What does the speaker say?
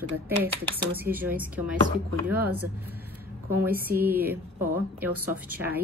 Da testa, que são as regiões que eu mais fico oleosa, com esse pó, é o Soft Eye.